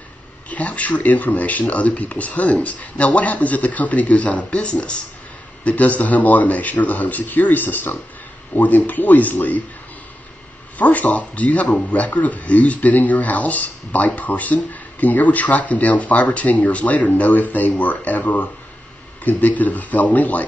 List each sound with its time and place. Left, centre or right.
0.5 s a man's voice: left
10.8 s a man's voice: left